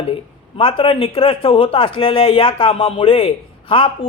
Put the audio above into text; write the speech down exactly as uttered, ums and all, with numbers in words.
मात्र निकृष्ट होत असलेल्या या कामामुळे हा पूल.